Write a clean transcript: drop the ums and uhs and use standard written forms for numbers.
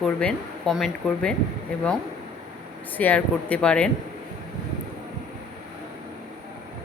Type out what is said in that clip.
করবেন, কমেন্ট করবেন এবং শেয়ার করতে পারেন।